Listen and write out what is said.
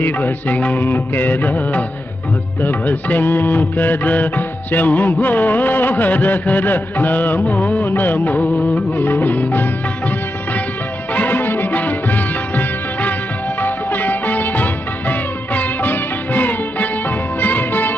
Shiva Shankara Bhaktava Shankara Shambho Hara Hara Namo Namo.